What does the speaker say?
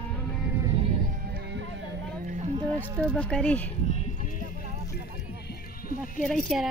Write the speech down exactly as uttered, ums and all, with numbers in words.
दोस्तों बकरी बकरी चरा।